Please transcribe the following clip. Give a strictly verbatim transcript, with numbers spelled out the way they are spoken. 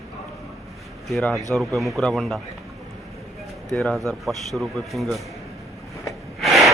तेरा हजार रुपये मुकरा बंडा, तेरा हजार पाचशे रुपये फिंगर.